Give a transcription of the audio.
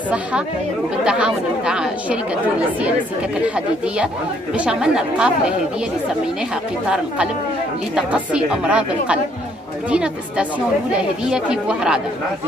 الصحة وبالتعاون متاع الشركة التونسية للسكك الحديدية باش عملنا القافلة هذه اللي سميناها قطار القلب لتقصي أمراض القلب. بدينا في station الأولى هذه في بوهرادة.